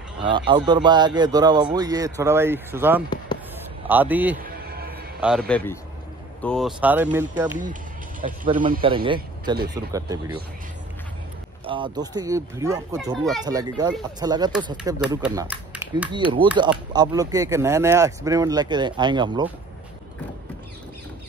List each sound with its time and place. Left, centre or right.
0.2 s speech: centre
4.4 s music: right
5.2 s speech: centre
6.4 s speech: centre
8.2 s speech: right
11.6 s speech: centre